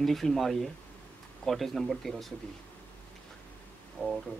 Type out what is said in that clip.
Hindi film आ रही है cottage number 1303 और।